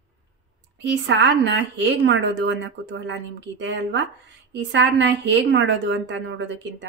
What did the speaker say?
ಈ ಸಾರನ್ನ ಹೇಗೆ ಮಾಡೋದು ಅನ್ನೋ ಕುತೂಹಲ ನಿಮಗಿದೆ ಅಲ್ವಾ? ಈ ಸಾರನ್ನ ಹೇಗೆ ಮಾಡೋದು ಅಂತ ನೋಡೋದಕ್ಕಿಂತ